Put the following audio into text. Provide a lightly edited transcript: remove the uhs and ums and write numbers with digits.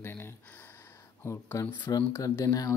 देना है और कंफर्म कर देना है।